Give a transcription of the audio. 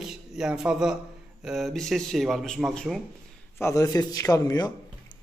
Yani fazla bir ses şeyi varmış maksimum. Fazla ses çıkarmıyor.